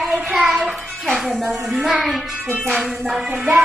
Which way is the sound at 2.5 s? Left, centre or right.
Right.